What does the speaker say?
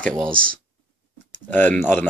It was. And I don't know.